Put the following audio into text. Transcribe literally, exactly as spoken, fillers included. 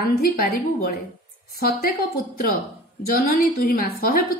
ବାନ୍ଧି ପାରିବୁ ବଳେ। ଶତେକ ପୁତ୍ର ଜନନୀ ତୁହି ମା, ଶହେ।